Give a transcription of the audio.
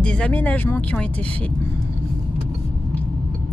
Des aménagements qui ont été faits.